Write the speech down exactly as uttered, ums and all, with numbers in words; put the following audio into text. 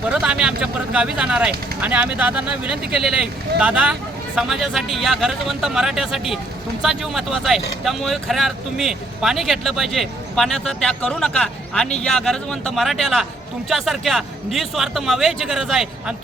परत आम्ही आमच्या परत गावी जाणार आहे आणि आम्ही दादांना विनंती केलेली आहे, दादा, समाजासाठी, या गरजवंत मराठ्यासाठी तुमचा जीव महत्त्वाचा आहे. त्यामुळे खऱ्या अर्थात तुम्ही पाणी घेतलं पाहिजे, पाण्याचा त्याग करू नका आणि या गरजवंत मराठ्याला तुमच्यासारख्या निस्वार्थ मावळ्याची गरज आहे आणि.